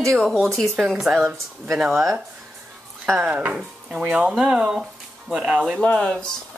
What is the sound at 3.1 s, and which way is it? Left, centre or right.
Speech, centre.